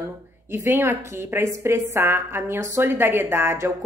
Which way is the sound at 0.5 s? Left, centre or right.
Right.